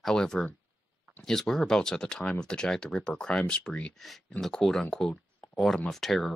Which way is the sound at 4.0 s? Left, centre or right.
Centre.